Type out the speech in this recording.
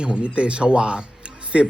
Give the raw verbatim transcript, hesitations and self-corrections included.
โหมิเตชวา สิบ.